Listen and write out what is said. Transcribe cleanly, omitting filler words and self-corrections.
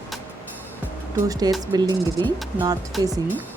2 stairs building ఇది, north facing.